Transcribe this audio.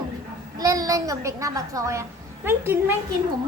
เล่นเล่นกับเด็กหน้าปากซอยอะแม่งกินผม